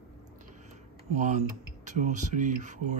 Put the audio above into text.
1, 2, 3, 4.